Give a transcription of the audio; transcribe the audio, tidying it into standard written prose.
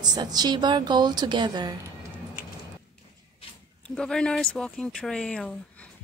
Let's achieve our goal together. Governor's Walking Trail.